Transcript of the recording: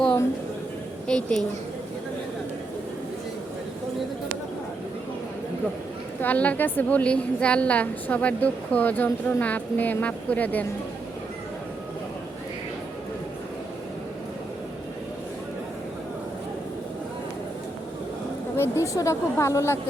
কম, এইটাই। তো আল্লাহর কাছে বলি যে আল্লাহ সবার দুঃখ যন্ত্রণা আপনি মাফ করে দেন। তবে দৃশ্যটা খুব ভালো লাগতো।